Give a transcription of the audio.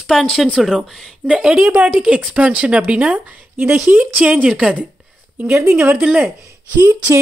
Expansion சொல்கிறோம். இந்த எடியபேட்டிக் expansion அப்படின்னா இந்த ஹீட் சேஞ்ச் இருக்காது. இங்கேருந்து இங்கே வருது இல்லை, ஹீட் சேஞ்ச்.